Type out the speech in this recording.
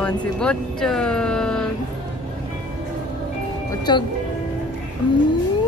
Si Botchog. Botchog.